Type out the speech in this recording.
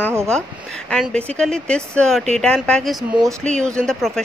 होगा। And basically this tea tan pack is mostly use in the professional.